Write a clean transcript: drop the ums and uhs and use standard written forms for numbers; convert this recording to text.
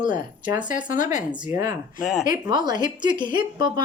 Cansel sana benziyor ha. He. Hep vallahi hep diyor ki hep babam.